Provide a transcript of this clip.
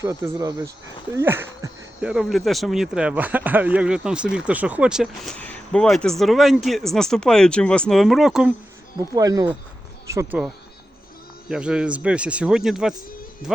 Що ти зробиш? Я роблю те, що мені треба. А як же там собі хто що хоче. Бувайте здоровенькі, з наступаючим вас Новим роком. Буквально, що то? Я вже збився. Сьогодні 20.